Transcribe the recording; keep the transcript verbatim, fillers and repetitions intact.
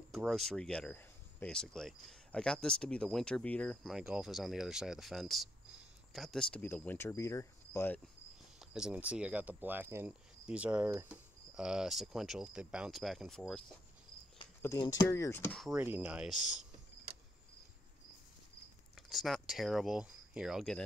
Grocery getter, basically. I got this to be the winter beater. My Golf is on the other side of the fence. Got this to be the winter beater, but as you can see, I got the black in. These are uh, sequential. They bounce back and forth. But the interior is pretty nice. It's not terrible. Here, I'll get in.